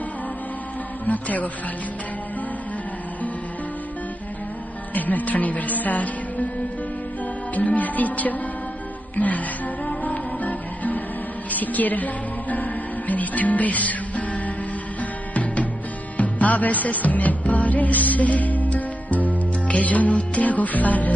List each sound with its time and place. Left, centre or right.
1.0 s speech: left
4.9 s speech: left
7.5 s speech: left
9.1 s music: left